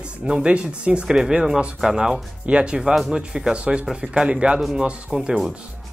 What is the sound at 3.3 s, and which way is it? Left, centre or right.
Speech, centre.